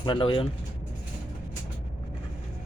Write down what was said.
Lang daw yun.